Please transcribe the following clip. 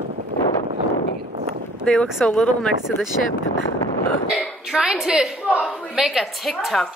They look so little next to the ship. Trying to make a TikTok.